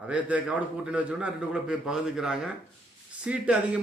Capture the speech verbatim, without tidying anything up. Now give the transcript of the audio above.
அதே தேக்காவோட கூட்டணி வச்சோன்னா ரெண்டு கூட போய் பகிர்ந்துக்கிறாங்க. சீட்டு அதிகமாக.